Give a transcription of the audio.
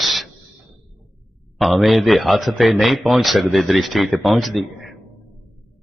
بھاویں ایہدے ہتھ تے نہیں پہنچ سکدے، درشٹی تے پہنچدی ہے۔